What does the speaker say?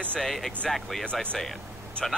Say exactly as I say it. Tonight.